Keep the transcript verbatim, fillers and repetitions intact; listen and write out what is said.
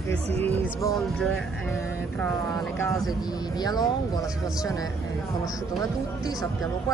Che si svolge eh, tra le case di Via Longo. La situazione è conosciuta da tutti, sappiamo qual